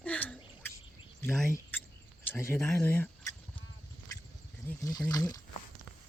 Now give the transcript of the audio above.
ใหญ่ ใส่ใช้ได้เลยอะ กันนี้กันนี้กันนี้กันนี้